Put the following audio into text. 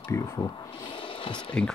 Beautiful. It's incredible.